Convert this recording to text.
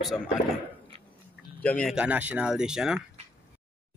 Some ackee. Jamaica national dish, you know.